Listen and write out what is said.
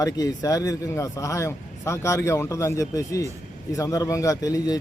వారికి శారీరకంగా సహాయం సహకారిగా ఉంటుందని చెప్పేసి ఈ సందర్భంగా తెలియజే.